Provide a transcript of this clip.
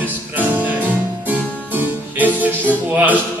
Κρατάει και στους.